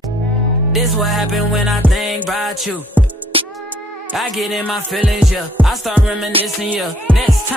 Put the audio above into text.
This what happened when I think about you. I get in my feelings, yeah. I start reminiscing, yeah. Next time.